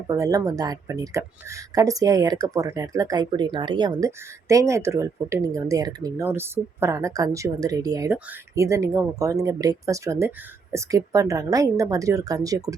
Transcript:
இப்போ வெல்லம் வந்து ஆட் பண்ணியிருக்கேன். கடைசியாக இறக்க போகிற நேரத்தில் கைப்பிடி நிறையா வந்து தேங்காய் துருவல் போட்டு நீங்கள் வந்து இறக்குனீங்கன்னா ஒரு சூப்பரான கஞ்சி வந்து ரெடி ஆகிடும். இதை நீங்கள் உங்கள் குழந்தைங்க பிரேக்ஃபாஸ்ட் வந்து ஸ்கிப் பண்ணுறாங்கன்னா இந்த மாதிரி ஒரு கஞ்சியை கொடுத்து.